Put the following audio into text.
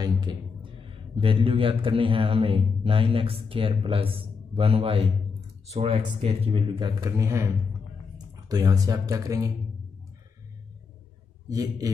के। वैल्यू ज्ञात करनी है हमें 9x square plus 1y, 16x square की वैल्यू ज्ञात करनी है। तो यहाँ से आप क्या करेंगे, ये।